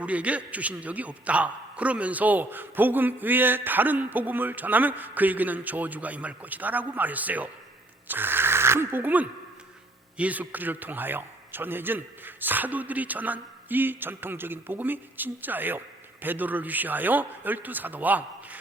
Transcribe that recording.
우리에게 주신 적이 없다. 그러면서 복음 외에 다른 복음을 전하면 그에게는 저주가 임할 것이다 라고 말했어요. 참 복음은 예수 그리스도를 통하여 전해진 사도들이 전한 이 전통적인 복음이 진짜예요. 베드로를 위시하여 12사도와